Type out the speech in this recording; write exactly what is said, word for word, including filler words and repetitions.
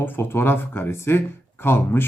Fotoğraf karesi kalmış.